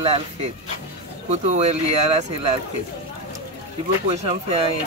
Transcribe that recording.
La l fèt. Kote w wè l ye a la, se la l fèt. Li poko janm fè anyen.